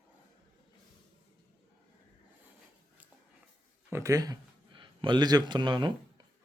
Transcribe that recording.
Okay, మళ్ళీ చెప్తున్నాను.